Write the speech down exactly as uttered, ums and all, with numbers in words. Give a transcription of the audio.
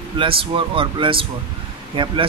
plus four or plus four. यहाँ plus.